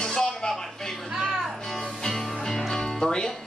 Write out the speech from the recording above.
A song about my favorite thing. Maria?